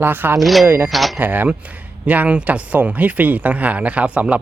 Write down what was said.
ราคานี้เลยนะครับ แถมยังจัดส่งให้ฟรีต่างหากนะครับสำหรับ